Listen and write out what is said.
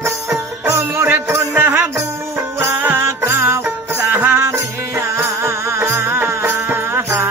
কোমরে কন্যা গুয়া খাও সাহামিয়া।